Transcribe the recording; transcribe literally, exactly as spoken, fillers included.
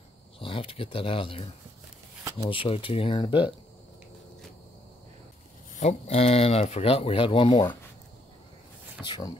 So I have to get that out of there. I'll show it to you here in a bit. Oh, and I forgot we had one more. It's from